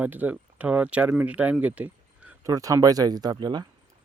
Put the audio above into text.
तिथं थोडा 4 मिनिटं टाईम घेते, थोडं थांबायचं आहे तिथं आपल्याला.